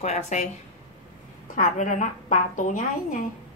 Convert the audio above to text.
ข้อยเอาใส่ถาดไว้แล้วนะ ปลาโตใหญ่ใหญ่